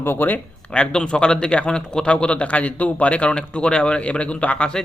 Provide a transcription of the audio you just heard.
করে একদম সকালের দিকে এখন একটু কোথাও কোথাও দেখা যেতেও পারে, কারণ একটু করে আবার এবারে কিন্তু আকাশে।